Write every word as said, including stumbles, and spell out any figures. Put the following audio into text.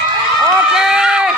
Oke.